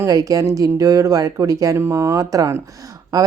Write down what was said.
കഴിക്കാനും ജിൻഡോയോട് വഴക്ക് പിടിക്കാനും മാത്രമാണ്.